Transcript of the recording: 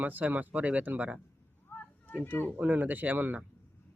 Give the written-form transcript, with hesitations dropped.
মাস 6 মাস পরে বেতন বাড়া, কিন্তু অন্যান্য দেশে এমন না।